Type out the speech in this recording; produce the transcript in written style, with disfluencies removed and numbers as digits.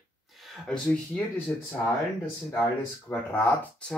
Also hier diese Zahlen, das sind alles Quadratzahlen.